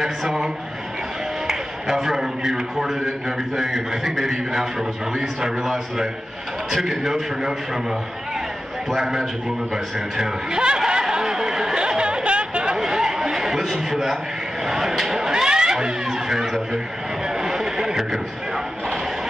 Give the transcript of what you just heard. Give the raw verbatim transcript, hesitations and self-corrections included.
Next song, after I, we recorded it and everything, and I think maybe even after it was released, I realized that I took it note for note from a Black Magic Woman by Santana. Listen for that, all you music fans out there. Here it comes.